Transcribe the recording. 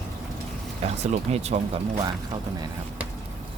เดี๋ยวสรุปให้ชมก่อนเมื่อวานเข้าตัวไหนนะครับ